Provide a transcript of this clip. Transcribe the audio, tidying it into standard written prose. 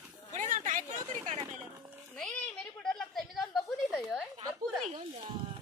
पुढे जाऊन टायकळो तरी काढा मेल्या. नाही नाही, मेरे को डर लगता है. मी जाऊन बघून येलोय भरपूर. घेऊन जा.